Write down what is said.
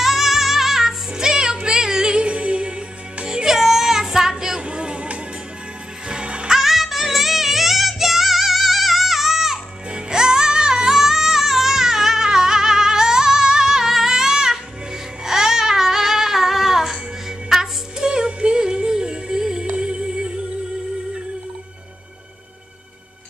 I still believe. Yes, I do. I believe, yeah. I still believe.